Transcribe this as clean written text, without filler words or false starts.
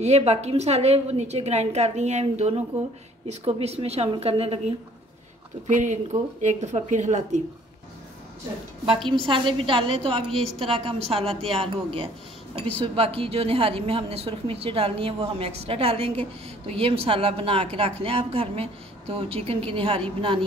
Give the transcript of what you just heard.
ये बाकी मसाले वो नीचे ग्राइंड कर दी हैं, इन दोनों को, इसको भी इसमें शामिल करने लगी। तो फिर इनको एक दफ़ा फिर हिलाती हूँ। बाकी मसाले भी डाले तो अब ये इस तरह का मसाला तैयार हो गया। अभी बाकी जो निहारी में हमने सुरख मिर्ची डालनी है वो हम एक्स्ट्रा डालेंगे। तो ये मसाला बना के रख लें आप घर में, तो चिकन की निहारी बनानी।